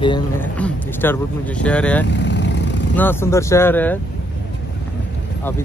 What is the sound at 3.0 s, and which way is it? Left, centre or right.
Speech, centre.